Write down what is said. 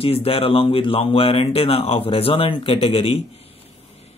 Is there along with long wire antenna of resonant category.